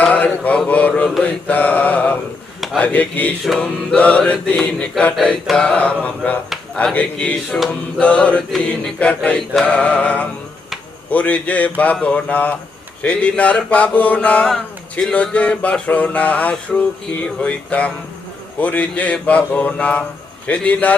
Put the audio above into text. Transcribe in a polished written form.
খবর লইতাম। আগে কি সুন্দর দিন কাটাইতাম আমরা, আগে কি সুন্দর দিন কাটাইতাম। করি যে ভাবনা সেদিন আর পাবো না, ছিল যে বাসনা সুখী হইতাম। করি যে ভাবনা সেদিন আর।